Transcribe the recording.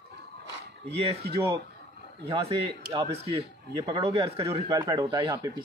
ये इसकी जो यहाँ से आप इसकी ये पकड़ोगे और इसका जो रिकॉइल पैड होता है यहाँ पे।